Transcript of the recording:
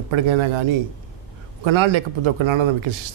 ఎప్పటికైనా కానీ ఒకనాడు లేకపోతే ఒకనాడు వికసిస్తుంది.